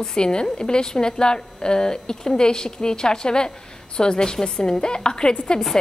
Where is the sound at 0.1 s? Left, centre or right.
Left.